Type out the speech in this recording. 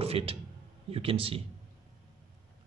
Feet, you can see.